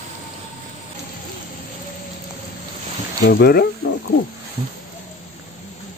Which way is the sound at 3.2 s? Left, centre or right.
Left.